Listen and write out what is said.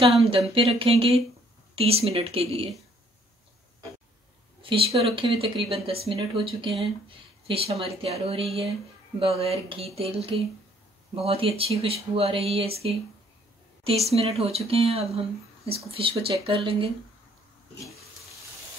हम दम पे रखेंगे 30 मिनट के लिए। फ़िश को रखे हुए तकरीबन 10 मिनट हो चुके हैं। फ़िश हमारी तैयार हो रही है बग़ैर घी तेल के। बहुत ही अच्छी खुशबू आ रही है इसकी। 30 मिनट हो चुके हैं। अब हम इसको फ़िश को चेक कर लेंगे।